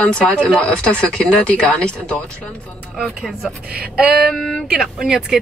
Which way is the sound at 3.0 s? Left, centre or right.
Centre.